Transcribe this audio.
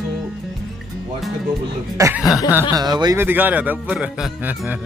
वाट के दो बल्ब। वही मैं दिखा रहा था ऊपर।